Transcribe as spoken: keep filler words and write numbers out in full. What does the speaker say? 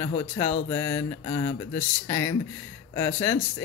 A hotel then, uh, but this time, uh, since.